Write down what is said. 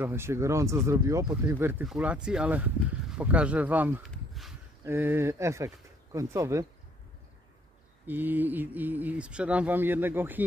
Trochę się gorąco zrobiło po tej wertykulacji, ale pokażę Wam efekt końcowy i sprzedam Wam jednego